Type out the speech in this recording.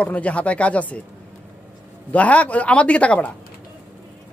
কটনের যে হাতায় কাজ আছে, দয়া আমার দিকে তাকাবে না।